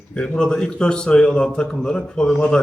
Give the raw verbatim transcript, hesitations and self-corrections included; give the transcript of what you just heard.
Burada ilk dört sırayı alan takımlara kupa ve madalya.